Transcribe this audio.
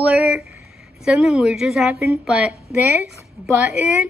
Something weird just happened, but this button.